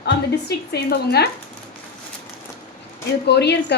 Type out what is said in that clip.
அந்த டிஸ்ட்ரிக்ட் சேர்ந்தவங்க. இது கொரியர்.